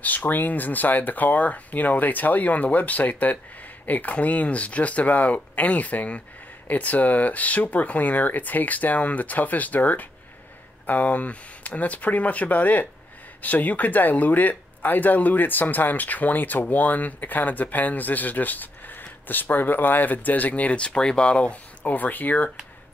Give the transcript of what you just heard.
Screens inside the car. You know, they tell you on the website that it cleans just about anything. It's a super cleaner. It takes down the toughest dirt. And that's pretty much about it. So you could dilute it. I dilute it sometimes 20 to 1. It kind of depends. This is just the spray. I have a designated spray bottle over here.